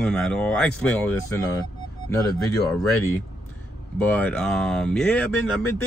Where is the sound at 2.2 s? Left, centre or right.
Centre.